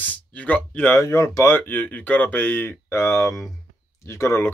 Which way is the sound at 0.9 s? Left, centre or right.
Left.